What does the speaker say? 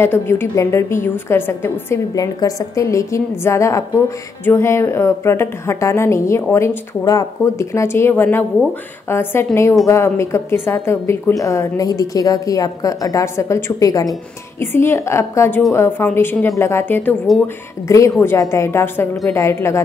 तो beauty blender भी use कर सकते हैं, उससे भी ब्लेंड कर सकते हैं, लेकिन ज़्यादा आपको जो है प्रोडक्ट हटाना नहीं है। ऑरेंज थोड़ा आपको दिखना चाहिए, वरना वो सेट नहीं होगा मेकअप के साथ, बिल्कुल नहीं दिखेगा कि आपका डार्क सर्कल छुपेगा नहीं। इसलिए आपका जो फाउंडेशन जब लगाते हैं तो वो ग्रे हो जाता है डार्क सर्कल पे डायरेक्ट।